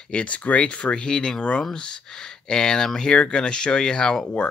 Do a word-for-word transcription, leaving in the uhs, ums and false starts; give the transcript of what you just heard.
It's great for heating rooms, and I'm here gonna show you how it works.